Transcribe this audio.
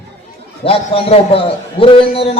ಯಾಕಪ್ಪ ಅಂದ್ರೆ ಒಬ್ಬ ಗುರುವೆಂದರೆ.